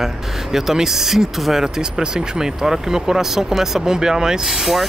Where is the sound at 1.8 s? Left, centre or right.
Centre.